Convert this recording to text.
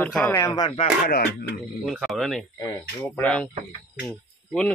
อุ่นข้าว แม่บ้านป่าคาดอน อุ่นข้าวแล้วนี่ เออ งบแล้ว อุ่น